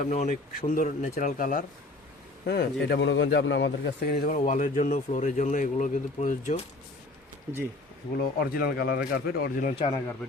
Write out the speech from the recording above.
আপনি অনেক সুন্দর ন্যাচারাল কালার। হ্যাঁ, এটা মনে করেন যে আপনি আমাদের কাছ থেকে নিতে পারেন, ওয়ালের জন্য, ফ্লোরের জন্য এগুলো কিন্তু প্রযোজ্য। জি, এগুলো অরিজিনাল কালারের carpet, original China carpet.